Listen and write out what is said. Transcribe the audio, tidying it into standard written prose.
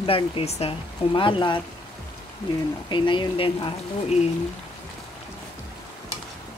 Kaysa kumalat. Yun, okay na yun din, hahaluin.